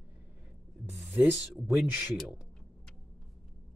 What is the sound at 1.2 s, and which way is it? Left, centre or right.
Speech, right.